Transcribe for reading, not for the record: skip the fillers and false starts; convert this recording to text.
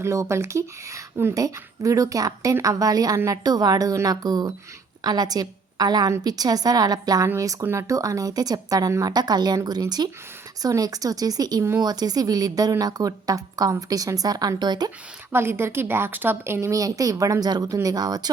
లోపలికి ఉంటే వీడు క్యాప్టెన్ అవ్వాలి అన్నట్టు వాడు నాకు అలా అనిపించారు సార్, అలా ప్లాన్ వేసుకున్నట్టు అని అయితే చెప్తాడనమాట కళ్యాణ్ గురించి. సో నెక్స్ట్ వచ్చేసి ఇమ్ము వచ్చేసి వీళ్ళిద్దరూ నాకు tough competition sir అంటూ అయితే వాళ్ళిద్దరికి back stop enemy అయితే ఇవ్వడం జరుగుతుంది కావచ్చు.